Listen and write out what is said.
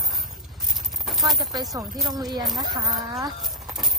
พ่อจะไปส่งที่โรงเรียนนะคะ